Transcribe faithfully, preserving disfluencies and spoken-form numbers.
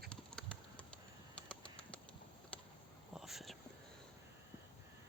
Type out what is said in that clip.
Aferin.